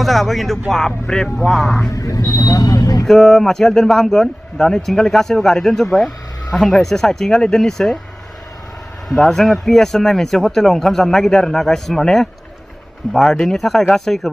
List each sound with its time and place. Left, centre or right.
0.0 s speech: centre
2.0 s speech: left
3.1 s speech: centre
9.1 s speech: centre